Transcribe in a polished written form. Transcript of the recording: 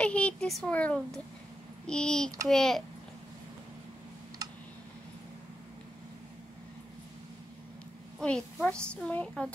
I hate this world. E quit. Wait, where's my other?